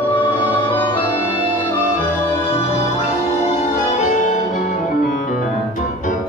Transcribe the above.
(no speech)